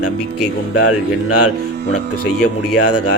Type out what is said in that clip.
நம்பிக்கை கொண்டால் என்னால் உனக்கு செய்ய முடியாத.